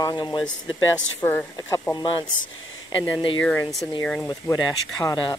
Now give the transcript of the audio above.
And was the best for a couple months, and then the urines and the urine with wood ash caught up.